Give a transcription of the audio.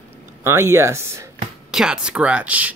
Ah yes, Cat Scratch.